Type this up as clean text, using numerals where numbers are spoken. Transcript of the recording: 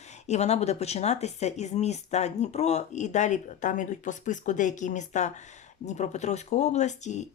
І вона буде починатися із міста Дніпро, і далі там йдуть по списку деякі міста Дніпропетровської області.